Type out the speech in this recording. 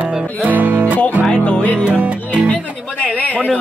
โคกหลายตัวอีหลี เล่นก็สิบ่ได้เลย คนหนึ่ง